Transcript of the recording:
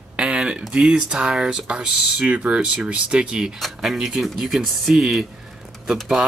And these tires are super, super sticky. I mean, you can see the bottom.